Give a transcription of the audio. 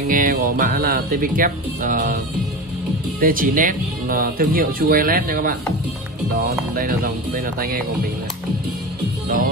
Nghe có mã là TW T9S, là thương hiệu True Wireless nha các bạn. Đó, đây là tai nghe của mình này. Đó.